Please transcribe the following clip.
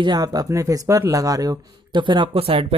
आप अपने फेस पर लगा रहे हो। तो फिर आपको साइड पे।